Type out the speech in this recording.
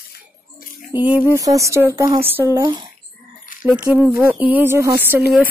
ये भी first year का हॉस्टल है, लेकिन वो ये जो हॉस्टल ये।